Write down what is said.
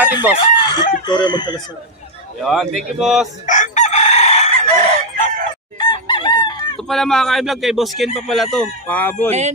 Natin, boss. Victoria Magtalas. Yan, thank you, boss. Ito pala mga ka-vlog, kay Boss Ken pa pala to. Pahabol.